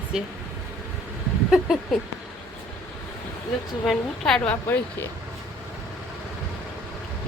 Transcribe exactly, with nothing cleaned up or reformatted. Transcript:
છે. લક્ષુભાઈને ઉઠાડવા પડશે.